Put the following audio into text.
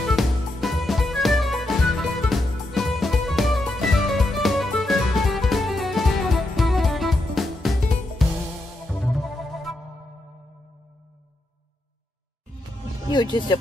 You're just a